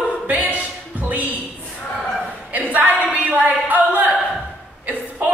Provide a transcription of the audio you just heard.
Bitch, please. Anxiety be like, oh look, it's 4.